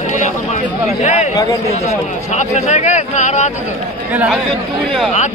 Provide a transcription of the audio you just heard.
সব শেষ হয়ে গেছে না আরো আছে তো?